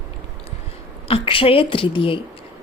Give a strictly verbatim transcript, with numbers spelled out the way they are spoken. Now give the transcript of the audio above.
Akshaya Tritiya.